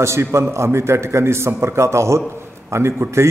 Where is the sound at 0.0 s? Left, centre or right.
Right.